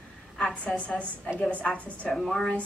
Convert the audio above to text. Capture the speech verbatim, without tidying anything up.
Access us, uh, give us access to Imaris.